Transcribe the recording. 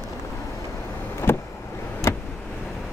(no speech)